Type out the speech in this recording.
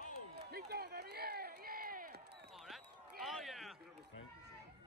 Keep going, baby. Yeah, yeah. Oh, that. Oh, yeah. Right.